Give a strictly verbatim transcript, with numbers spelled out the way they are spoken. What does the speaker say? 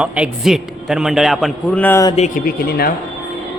Exit. तर मंडळी, आपण पूर्ण देखी बी केली ना.